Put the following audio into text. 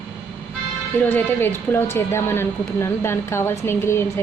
ఈరోజు అయితే వెజ్ పులావ్ చేద్దామని అనుకుంటున్నాను. దానికి కావాల్సిన ఇంగ్రీడియంట్స్.